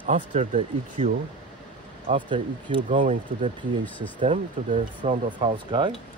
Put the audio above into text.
After the EQ going to the PA system, to the front of house guy,